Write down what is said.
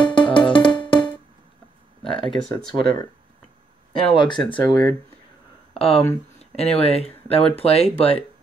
I guess that's whatever. Analog synths are weird. Anyway, that would play, but